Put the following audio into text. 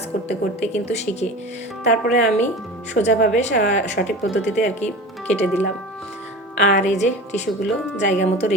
করতে করতে কিন্তু শিখি। তারপরে আমি সোজাভাবে সঠিক পদ্ধতিতে আর কি কেটে দিলাম। আর এই যে টিস্যুগুলো জায়গা মতো।